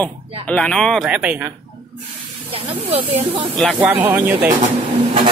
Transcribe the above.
Dạ. Là nó rẻ tiền hả? Dạ nó cũng vừa tiền thôi. Là qua bao nhiêu tiền?